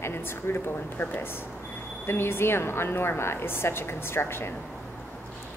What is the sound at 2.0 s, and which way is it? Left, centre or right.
A woman's voice, left.